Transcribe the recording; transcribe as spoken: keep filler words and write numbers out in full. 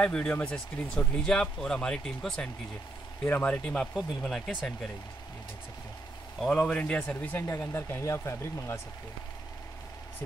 Video में से screenshot लीजिए आप और हमारी टीम को सेंड कीजिए, फिर हमारी टीम आपको बिल बना के सेंड करेगी। ये देख सकते हो all over India service, India के अंदर कहीं भी आप फैब्रिक मंगा सकते हो।